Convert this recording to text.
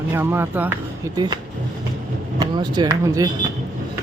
आणि आम्हा आता इथे ऑलमोस्ट आहे म्हणजे.